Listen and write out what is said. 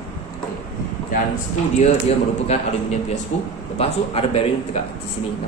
Okay. Dan spool dia merupakan aluminium punya spool. Lepas tu ada bearing dekat di sini.